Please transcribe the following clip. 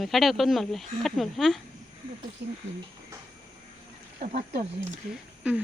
ಕಡೆ ಕೊಂದು ಮಲ್ಲೆ ಕಟ್ ಮಲ್ಲೆ. ಹಾಂ. 10 ವರ್ಷ.